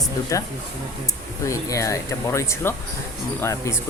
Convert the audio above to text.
দুটা। তো এটা বড়ই ছিল পিসগুলো।